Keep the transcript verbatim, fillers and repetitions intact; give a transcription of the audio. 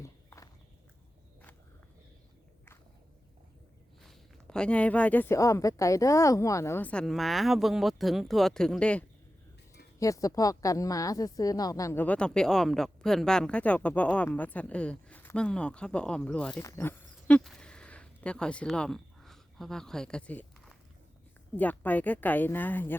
พ่อใหญ่ว่าจะสิอ้อมไปไกลเด้อหัวนะว่าสั่นหมาเฮาเบิ่งบ่ถึงทั่วถึงเด้ เฮ็ดเฉพาะกันหมาซื่อๆนอกนั้นก็บ่ต้องไปอ้อมดอกเพื่อนบ้านเขาเจ้าก็บ่อ้อมว่าซั่นเออเมืองนอกเขาบ่อ้อมรั้วเด้พี่น้อง แต่ข่อยสิล้อม เพราะว่าข่อยก็สิ อยากไปไกลๆนะอยาก